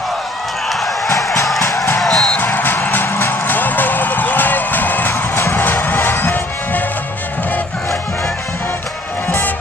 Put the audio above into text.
Fumble on the play.